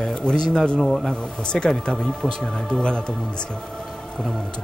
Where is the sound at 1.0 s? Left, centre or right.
Centre.